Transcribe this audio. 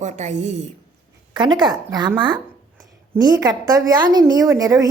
పోతాయి. కనుక రామ, నీ కర్తవ్యాన్ని నీవు.